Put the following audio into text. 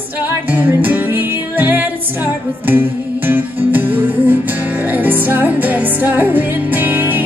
Start here in me, let it start with me. Ooh, let it start with me.